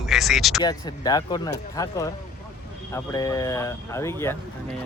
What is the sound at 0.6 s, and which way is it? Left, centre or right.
Speech, centre.